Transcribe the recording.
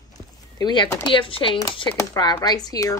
Then we have the PF Chang's chicken fried rice here.